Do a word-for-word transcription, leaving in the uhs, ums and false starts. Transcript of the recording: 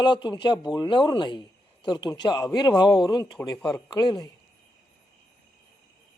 मला तुमच्या बोलण्यावरून नाही, तर तुमच्या आविर्भावावरून थोडेफार कळेलही.